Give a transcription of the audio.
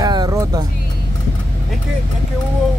Rota. Es que hubo.